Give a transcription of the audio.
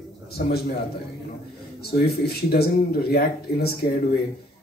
समझ में आता है. So if she doesn't react in a scared way.